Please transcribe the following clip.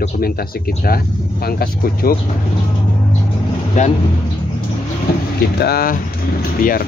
Dokumentasi kita pangkas pucuk dan kita biar.